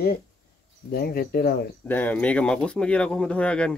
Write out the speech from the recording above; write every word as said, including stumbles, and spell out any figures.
දැන් සෙට් වෙලා ඔය. දැන් මේක මකුස්ම කියලා කොහොමද හොයාගන්නේ?